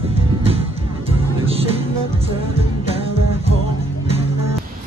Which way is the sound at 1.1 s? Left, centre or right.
Centre.